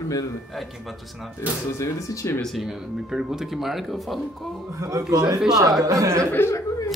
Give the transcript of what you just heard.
Primeiro, né? É, quem patrocinar. Eu sou sempre desse time, assim, mano. Me pergunta que marca, eu falo qual quiser fechar, qual quiser fechar comigo.